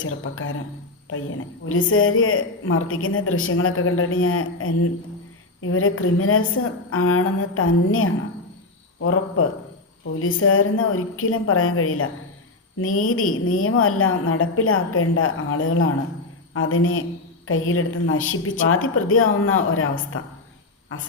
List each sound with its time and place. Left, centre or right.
0.0 s a woman's voice: left
1.6 s a woman's voice: left